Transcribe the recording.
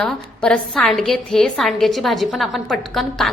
परत सांडगे, थे सांडग्याची भाजी पण आपण पटकन.